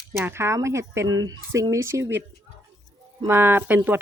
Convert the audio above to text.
หญ้าคามาเฮ็ดเป็นสิ่งมีชีวิต มาเป็นตัว